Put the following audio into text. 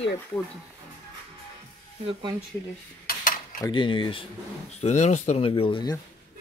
Под закончились. А где они есть? С той, наверное, стороны белые, нет?